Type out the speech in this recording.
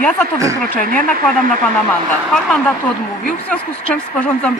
Ja za to wykroczenie nakładam na pana mandat. Pan mandatu odmówił, w związku z czym sporządzam.